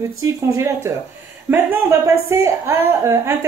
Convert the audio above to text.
Petit congélateur. Maintenant, on va passer à un